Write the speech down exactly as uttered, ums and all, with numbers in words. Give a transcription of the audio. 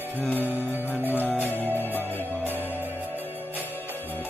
เธอหันมายิ้มเบาๆ